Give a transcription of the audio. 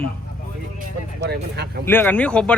มันบ่ได้มันหักครับ เลือกอันมีครบบ่